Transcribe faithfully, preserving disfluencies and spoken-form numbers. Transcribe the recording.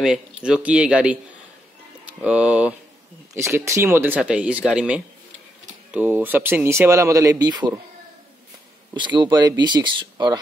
में जो कि ये गाड़ी आ, इसके थ्री मॉडल्स आते हैं इस गाड़ी में। तो सबसे नीचे वाला मॉडल है बी फोर, उसके ऊपर है बी सिक्स और।